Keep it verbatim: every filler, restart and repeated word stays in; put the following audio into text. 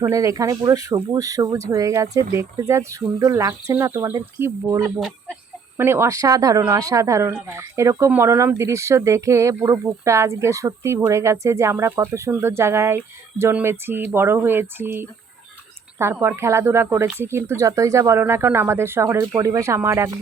উঠোনের এখানে পুরো সবুজ সবুজ হয়ে গেছে, দেখতে যা সুন্দর লাগছে না তোমাদের কি বলবো, মানে অসাধারণ অসাধারণ। এরকম মনোরম দৃশ্য দেখে পুরো বুকটা আজকে সত্যিই ভরে গেছে যে আমরা কত সুন্দর জায়গায় জন্মেছি, বড় হয়েছি, তারপর খেলাধুলা করেছি। কিন্তু যতই যা বলো না কেন, আমাদের শহরের পরিবেশ আমার এক।